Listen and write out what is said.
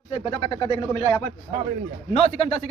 से गजब का टक्कर देखने को मिल रहा है यहाँ पर। 9 सेकंड 10 सेकंड।